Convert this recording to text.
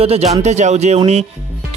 জানতে চাও যে উনি।